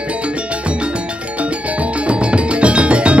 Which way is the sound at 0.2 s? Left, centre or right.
Right.